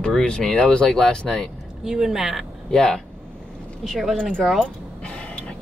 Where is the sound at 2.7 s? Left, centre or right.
Centre.